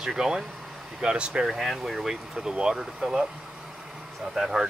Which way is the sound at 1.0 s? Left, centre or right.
Centre.